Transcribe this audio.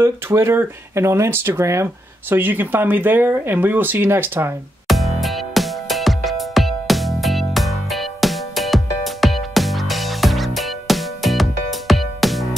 Twitter, and on Instagram, so you can find me there, and we will see you next time.